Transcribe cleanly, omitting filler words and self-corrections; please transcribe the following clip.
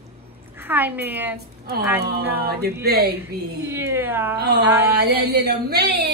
Hi, man. Aw, I know. The baby. Yeah. Aw, that little man.